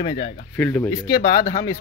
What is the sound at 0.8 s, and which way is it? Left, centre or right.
Speech, left.